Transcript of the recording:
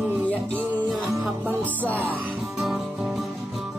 Ya inga ha bansa.